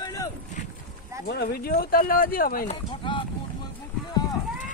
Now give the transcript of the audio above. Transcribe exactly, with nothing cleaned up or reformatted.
બોલો, વિડીયો ઉતાર લેવા દો ભાઈને.